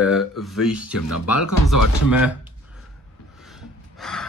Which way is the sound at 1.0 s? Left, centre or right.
Left.